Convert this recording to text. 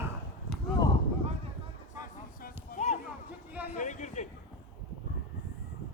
İçeri girecek.